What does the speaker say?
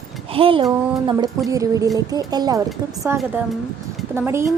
Hello, നമ്മുടെ പുതിയൊരു വീഡിയോയിലേക്ക് എല്ലാവർക്കും സ്വാഗതം. അപ്പോൾ നമ്മുടെ ഈ